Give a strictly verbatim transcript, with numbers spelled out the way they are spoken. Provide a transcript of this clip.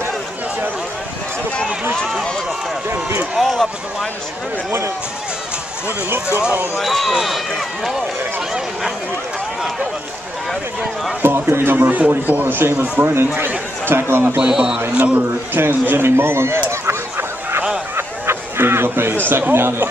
All up at the line of scrimmage. When it, when it looked up all the line of scrimmage. Ball carrying number forty-four, Seamus Brennan. Tackle on the play by number ten, Jimmy Mullen. Brings up a second down.